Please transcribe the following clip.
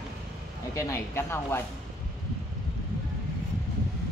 Cái này cánh không quay.